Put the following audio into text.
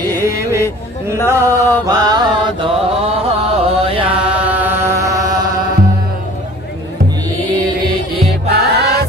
ᱡᱤᱣᱤ ᱞᱚᱵᱷᱟᱣ ᱫᱚᱦᱚᱭᱟ᱾ ᱜᱤᱨᱤᱡ।